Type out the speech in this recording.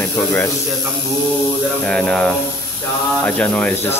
In progress, and Ajahn Noi is just